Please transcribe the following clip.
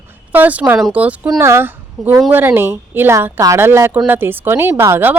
first మనం కోసుకున్న గోంగూరని ఇలా కాడలు లేకుండా తీసుకొని బాగా